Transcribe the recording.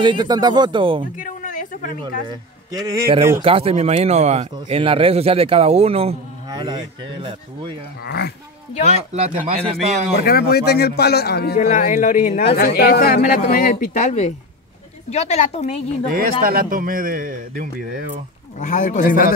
Conseguiste tanta foto? Yo quiero uno de estos para mi casa. Te rebuscaste, me imagino, en las redes sociales de cada uno. Ah, la de qué, la tuya. Yo, la demás está. ¿Por qué me pusiste en el palo? Ah, en la original. Esta me la tomé en el pital, ve. Yo te la tomé, Guindo. Esta la tomé de un video. Ajá, del cocinando.